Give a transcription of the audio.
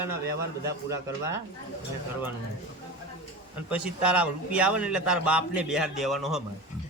વ્યવહાર બધા પૂરા કરવા અને કરવાનું. અને પછી તારા રૂપિયા આવે ને એટલે તારા બાપને બિહાર દેવાનો હે મારે.